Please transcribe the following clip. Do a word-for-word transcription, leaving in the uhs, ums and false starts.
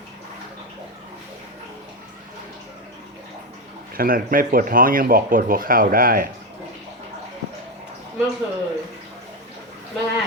ขนาดไม่ปวดท้องยังบอกปวดหัวเข่าได้ ไม่เคย แม่